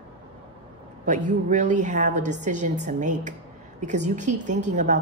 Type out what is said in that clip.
But you really have a decision to make because you keep thinking about